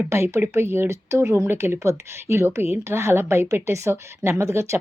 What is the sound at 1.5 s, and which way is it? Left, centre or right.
A woman's voice, right.